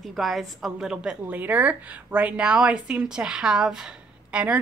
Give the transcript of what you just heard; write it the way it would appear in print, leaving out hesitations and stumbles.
You guys a little bit later. Right now I seem to have energy.